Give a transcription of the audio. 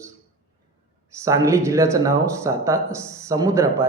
सांगली जिल्ह्याचं नाव साता समुद्रापार.